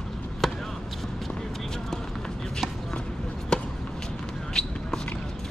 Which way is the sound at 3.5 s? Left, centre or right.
Centre.